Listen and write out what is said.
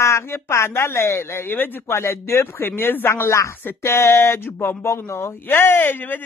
Marié pendant je vais dire quoi, les deux premiers ans là, c'était du bonbon, non? Yeah, je vais dire.